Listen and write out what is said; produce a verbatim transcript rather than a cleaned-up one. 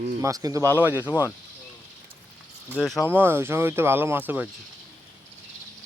মাছ কিন্তু ভালো বাজে সুমন, যে সময় ওই সময় তো ভালো মাছ বাজছে।